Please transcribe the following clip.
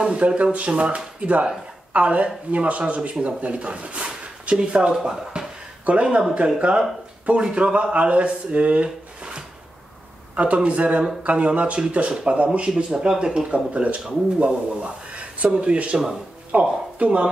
Butelkę trzyma idealnie, ale nie ma szans, żebyśmy zamknęli torbę. Czyli ta odpada. Kolejna butelka, półlitrowa, ale z atomizerem Canyona, czyli też odpada. Musi być naprawdę krótka buteleczka. Ua. Co my tu jeszcze mamy? O, tu mam.